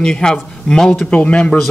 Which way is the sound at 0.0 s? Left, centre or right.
Centre.